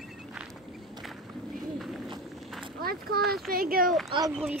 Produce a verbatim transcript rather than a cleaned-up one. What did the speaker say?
Let's call this video Ugly.